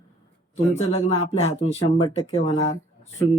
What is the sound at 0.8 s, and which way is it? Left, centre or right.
Speech, left.